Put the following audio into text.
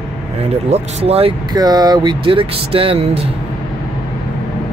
And it looks like we did extend.